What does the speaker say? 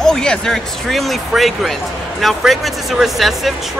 Oh yes, they're extremely fragrant. Now, fragrance is a recessive trait.